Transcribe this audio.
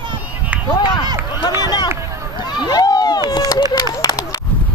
Kom igen då!